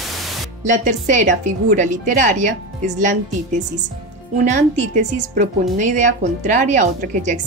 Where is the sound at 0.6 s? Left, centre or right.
Centre.